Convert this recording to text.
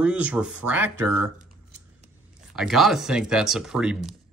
Cruz Refractor. I gotta think that's a pretty